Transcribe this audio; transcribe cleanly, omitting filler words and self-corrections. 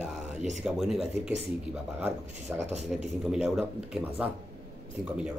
Jessica Bueno iba a decir que sí, que iba a pagar, porque si se ha gastado 75.000 euros, ¿qué más da? 5.000 euros.